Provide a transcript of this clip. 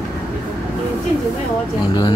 Ulun.